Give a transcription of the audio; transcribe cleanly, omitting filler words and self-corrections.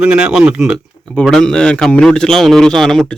ഇങ്ങനെ വന്നിട്ടുണ്ട്. അപ്പോൾ ഇവിടെ കമ്പനി ഒട്ടിച്ചിട്ടുള്ള ഒരു സാധനം.